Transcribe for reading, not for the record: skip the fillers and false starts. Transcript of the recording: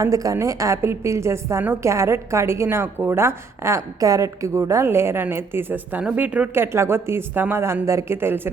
అందుకని Apple peel చేస్తాను. Carrot కడిగినా కూడా క్యారెట్కి కూడా లేయర్ అనేది తీసేస్తాను. బీట్రూట్కి ఎట్లాగో తీస్తాము, అది అందరికీ తెలిసిన.